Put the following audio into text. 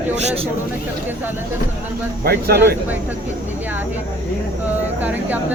जेवढं सोडवणं शक्य झालं त्या संदर्भात बैठक घेतलेली आहे, कारण की आपल्या.